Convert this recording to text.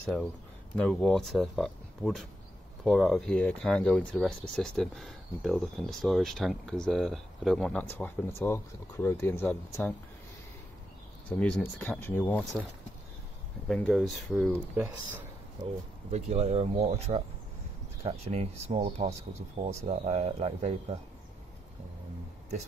So no water that would pour out of here can't go into the rest of the system and build up in the storage tank, because I don't want that to happen at all, because it'll corrode the inside of the tank. So I'm using it to catch any water. It then goes through this little regulator and water trap to catch any smaller particles of water that are like vapour. This